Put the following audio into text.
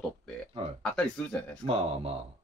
ってあったりするじゃないですか。まあまあ。